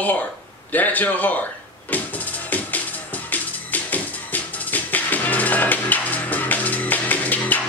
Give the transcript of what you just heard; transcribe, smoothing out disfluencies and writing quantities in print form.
Hard. That jump hard.